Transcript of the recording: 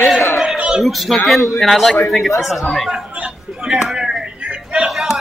Luke's cooking, and I like to think it's because of me.